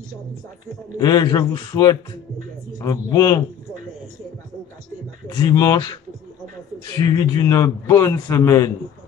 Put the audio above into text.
Et je vous souhaite un bon dimanche suivi d'une bonne semaine.